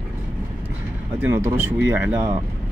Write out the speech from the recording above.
غادي نهضروا شوية على.